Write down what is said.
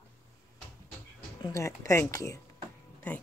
Okay, thank you. Thank.